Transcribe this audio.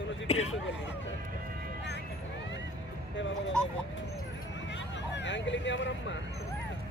Sono GPS. Anche lì আমার আম্মা।